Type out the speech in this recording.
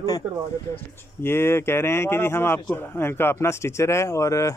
करवा देते हैं। ये कह रहे हैं कि जी हम आपको, इनका अपना स्टिचर है और।